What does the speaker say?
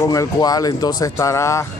Con el cual entonces estará